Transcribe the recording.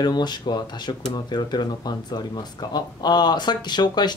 もしくは多色のテロテロのパンツありますか？さっき紹介し